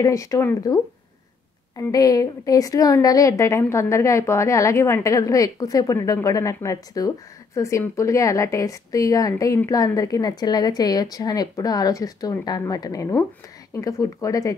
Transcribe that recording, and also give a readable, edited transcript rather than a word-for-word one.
ఇష్టం ఉండదు. అంటే టేస్ట్గా ఉండాలి, at the time తొందరగా అయిపోవాలి. అలాగే వంటగదిలో ఎక్కువసేపు ఉండడం కూడా నాకు నచ్చదు. సో సింపుల్గా ఎలా టేస్టీగా అంటే ఇంట్లో అందరికీ నచ్చేలాగా చేయొచ్చా అని ఎప్పుడూ ఆలోచిస్తూ ఉంటాను అనమాట నేను. ఇంకా ఫుడ్ కూడా.